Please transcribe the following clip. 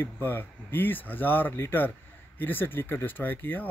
20,000 litre illicit liquor destroy किया।